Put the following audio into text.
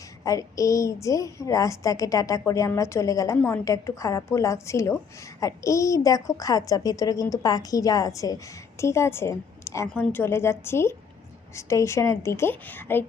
আর এই যে রাস্তাকে টাটা করে আমরা চলে গেলাম, মনটা একটু খারাপও লাগছিল। আর এই দেখো খাঁচা, ভেতরে কিন্তু পাখিরা আছে, ঠিক আছে। এখন চলে যাচ্ছি স্টেশনের দিকে। আর।